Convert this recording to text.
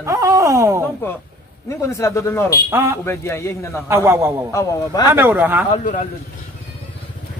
Donc ni kɔni sera dɔ dɔ nɔrɔ. O bɛ diya n ye hinɛ na. Awɔ, awɔ, awɔ. Awɔ, awɔ. An bɛ o dɔn han. Allo, allo.